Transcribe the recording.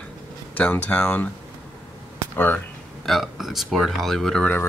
Downtown, or explored Hollywood.